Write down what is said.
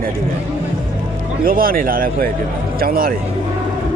နဲ့တူတယ်။ဥရောပနေလာတဲ့ဖွဲ့ဖြစ်တယ်။ကျောင်းသားတွေ။